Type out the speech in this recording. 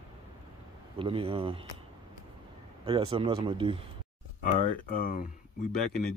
But let me, I got something else I'm gonna do. All right, we back in the